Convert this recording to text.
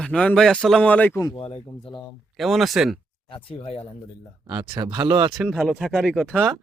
নয়ন ভাই, আসসালামু আলাইকুম। ওয়ালাইকুম সালাম। কেমন আছেন? আছি ভাই, আলহামদুলিল্লাহ। আচ্ছা, ভালো আছেন, ভালো থাকারই কথা।